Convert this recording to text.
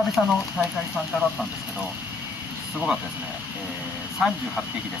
々の大会参加だったんですけど、すごかったですね。38匹で。